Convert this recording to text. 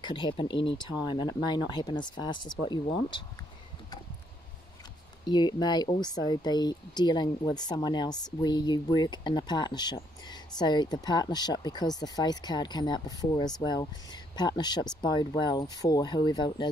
Could happen any time, and it may not happen as fast as what you want. You may also be dealing with someone else where you work in a partnership. So the partnership, because the faith card came out before as well, partnerships bode well for whoever.